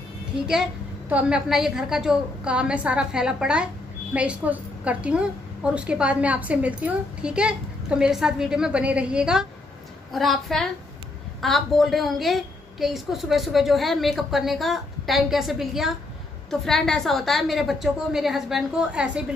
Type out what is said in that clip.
ठीक है। तो अब मैं अपना ये घर का जो काम है सारा फैला पड़ा है, मैं इसको करती हूँ और उसके बाद मैं आपसे मिलती हूँ, ठीक है। तो मेरे साथ वीडियो में बने रहिएगा। और आप फ्रेंड, आप बोल रहे होंगे कि इसको सुबह सुबह जो है मेकअप करने का टाइम कैसे मिल गया। तो फ्रेंड ऐसा होता है, मेरे बच्चों को, मेरे हस्बैंड को ऐसे ही।